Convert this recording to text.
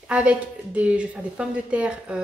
Je vais faire des pommes de terre.